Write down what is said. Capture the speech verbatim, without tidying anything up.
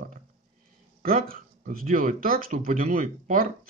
Как сделать так, чтобы водяной пар